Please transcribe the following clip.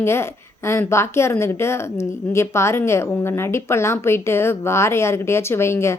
இங்கே பாக்கியா இருந்துக்கிட்டு, இங்கே பாருங்கள், உங்கள் நடிப்பெல்லாம் போயிட்டு வேறு யாருக்கிட்டையாச்சும் வைங்க.